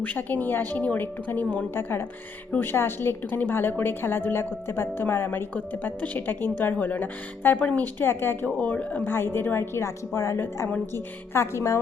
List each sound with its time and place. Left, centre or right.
0.0 s a woman's voice: left
8.4 s a woman's voice: centre
9.0 s a woman's voice: left